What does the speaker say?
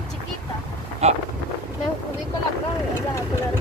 Chiquita. Ah. Me subí con la clave allá, con la.